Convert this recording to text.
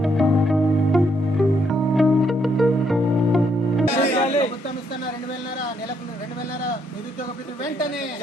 ప్రభుత్వం ఇస్తున్న 2,500 నెలకు 2,500 నిరుద్యోగ భృతి వెంటనే.